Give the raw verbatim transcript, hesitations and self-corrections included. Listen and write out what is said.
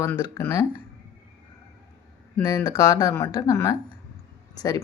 வந்திருக்குன்னு. இந்த இந்த கார்னர் மட்டும் நம்ம சரி.